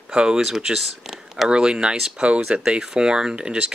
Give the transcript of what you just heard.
pose, which is a really nice pose that they formed and just